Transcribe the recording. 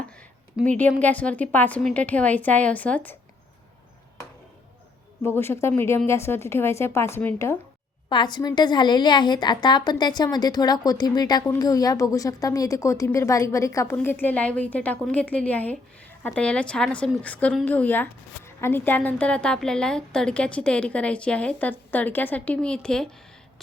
Medium गॅसवरती 5 मिनटं ठेवायचं आहे असंच. बघू शकता, मीडियम गॅसवरती ठेवायचं आहे 5 मिनटं. 5 मिनटं झालेले आहेत. आता आपण त्याच्यामध्ये थोडा कोथिंबीर टाकून घेऊया. बघू शकता, मी इथे कोथिंबीर बारीक बारीक कापून घेतलेला आहे व इथे टाकून घेतलेली आहे. आता याला छान असं मिक्स करून घेऊया आणि त्यानंतर आता आपल्याला तडक्याची तयारी करायची आहे. तर तडक्यासाठी मी इथे